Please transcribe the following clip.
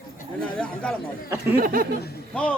என்ன அது அங்காளம்மா? மோ.